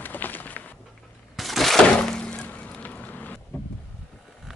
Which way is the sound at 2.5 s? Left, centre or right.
Left.